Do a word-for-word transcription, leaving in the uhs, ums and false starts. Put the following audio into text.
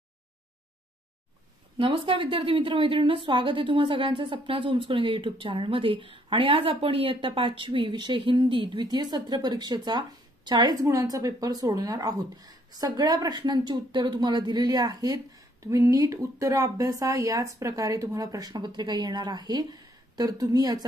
नमस्कार विद्यार्थी मित्र मैत्रिणींनो, स्वागत आहे तुम्हा सगळ्यांचं सपनाज होमस्कूलिंग युट्यूब चॅनलमध्ये. आणि आज आपण इयत्ता पाचवी विषय हिंदी द्वितीय सत्र परीक्षेचा चाळीस गुणांचा पेपर सोडणार आहोत. सगळ्या प्रश्नांची उत्तरं तुम्हाला दिलेली आहेत, तुम्ही नीट उत्तरं अभ्यासा. याच प्रकारे तुम्हाला प्रश्नपत्रिका येणार आहे, तर तुम्ही याचा.